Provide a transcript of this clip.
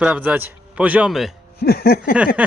Sprawdzać poziomy.